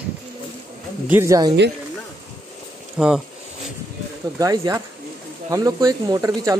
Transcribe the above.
गिर जाएंगे। हाँ तो गाइस यार हम लोग को एक मोटर भी चालू।